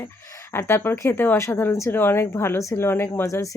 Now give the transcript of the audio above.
আর তারপর খেতেও অসাধারণ ছিল, অনেক ভালো ছিল, অনেক মজার ছিল।